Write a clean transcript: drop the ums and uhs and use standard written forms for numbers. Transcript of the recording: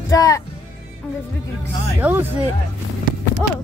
That. I guess we can close it. Oh.